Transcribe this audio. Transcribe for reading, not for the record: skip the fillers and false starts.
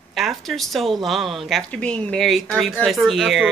After so long, after being married 3+ years.